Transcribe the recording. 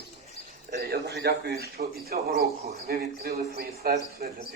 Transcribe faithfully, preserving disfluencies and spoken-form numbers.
Е, Я дуже дякую, що і цього року ви відкрили своє серце для.